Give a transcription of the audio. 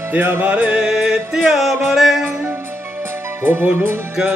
Te amaré, te amaré, como nunca.